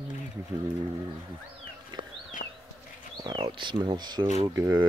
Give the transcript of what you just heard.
Wow, it smells so good.